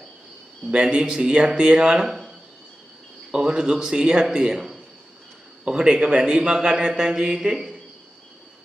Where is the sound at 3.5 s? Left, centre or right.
Centre.